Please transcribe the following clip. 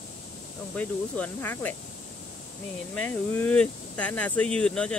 ต้องไปดูสวนผักแหละ นี่เห็นไหม อุ้ย ตาหน้าเสื้อยืดเนาะจ้ะ